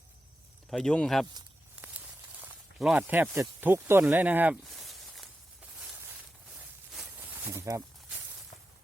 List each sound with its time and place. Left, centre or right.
0.7 s speech: centre
2.7 s speech: centre
3.1 s speech: right
4.6 s a sound: centre
7.2 s a sound: right
7.5 s speech: right